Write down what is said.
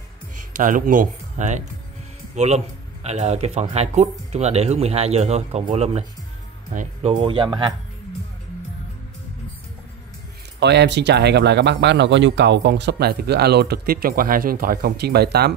Nút nguồn. Đấy. Volume hay là cái phần hai cút chúng ta để hướng 12 giờ thôi, còn volume này. Đấy, logo Yamaha. Thôi em xin chào, hẹn gặp lại các bác. Bác nào có nhu cầu con sub này thì cứ alo trực tiếp cho qua hai số điện thoại 0978.